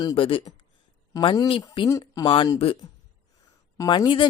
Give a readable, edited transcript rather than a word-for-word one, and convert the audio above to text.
9. மன்னிப்பின் மாண்பு. மனித